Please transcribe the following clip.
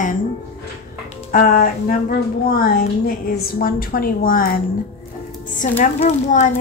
Number one is 121. So number one